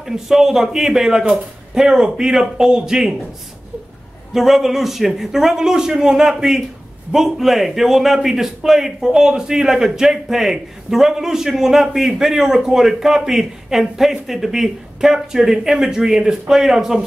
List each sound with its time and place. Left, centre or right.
0.0 s a man's voice: centre
4.3 s a man's voice: centre